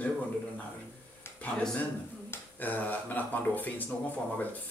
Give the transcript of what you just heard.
Nu under den här pandemin. Men att man då finns någon form av väldigt